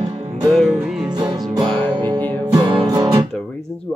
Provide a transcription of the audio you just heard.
The reasons why we're here for. The reasons why.